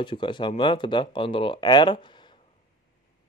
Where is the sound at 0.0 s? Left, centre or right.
Centre.